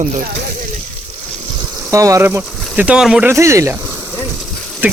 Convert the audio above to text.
હા, મારે તે તમારે મોટર થઈ જાય લ્યા.